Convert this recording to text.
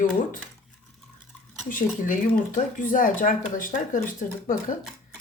Yoğurt. Bu şekilde yumurta güzelce arkadaşlar karıştırdık. Bakın.